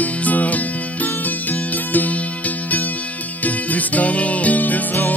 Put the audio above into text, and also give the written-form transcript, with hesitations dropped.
This trouble is.